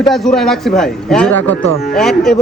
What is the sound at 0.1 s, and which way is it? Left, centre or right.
A man's voice, centre.